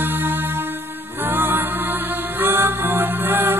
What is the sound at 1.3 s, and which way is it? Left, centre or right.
Music, right.